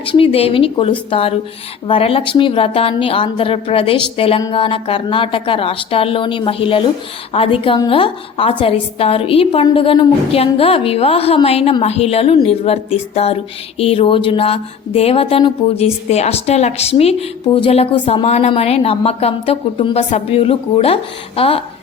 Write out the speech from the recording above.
లక్ష్మీదేవిని కొలుస్తారు. వరలక్ష్మి వ్రతాన్ని ఆంధ్రప్రదేశ్, తెలంగాణ, కర్ణాటక రాష్ట్రాల్లోని మహిళలు అధికంగా ఆచరిస్తారు. ఈ పండుగను ముఖ్యంగా వివాహమైన మహిళలు నిర్వర్తిస్తారు. ఈ రోజున దేవతను పూజిస్తే అష్టలక్ష్మి పూజలకు సమానమనే నమ్మకంతో కుటుంబ సభ్యులు కూడా.